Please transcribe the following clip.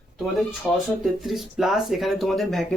তোমাদের 633 প্লাস এখানে তোমাদের ভ্যাকেন্সি।